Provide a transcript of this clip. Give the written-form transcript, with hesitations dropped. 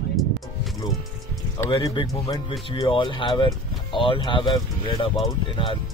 Globe. A very big moment which we all have read about in our